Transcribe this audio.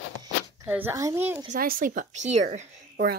Because I sleep up here, where